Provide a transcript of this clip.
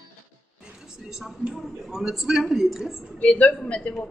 Les truffes, c'est les champignons. On a-tu vraiment des truffes? Les deux, vous mettez vos